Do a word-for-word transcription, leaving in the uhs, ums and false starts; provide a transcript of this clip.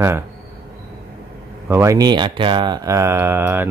Nah, bawah ini ada eh,